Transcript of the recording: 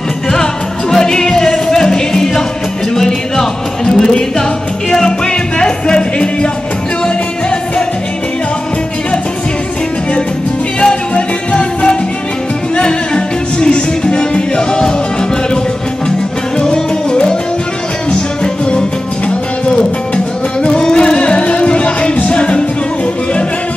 الوالدة سامحي ليا، الوالدة الوالدة يا ربي ما سامحي ليا، الوالدة سامحي ليا إلا تمشي بلادي، يا الوالدة سامحي ليا ما تمشيش بلادي. عملوا عملوا.